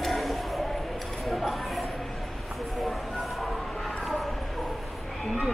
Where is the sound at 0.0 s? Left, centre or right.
Centre.